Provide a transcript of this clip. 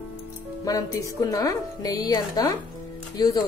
మనం తీసుకున్న నెయ్యి అంతా యూజ్.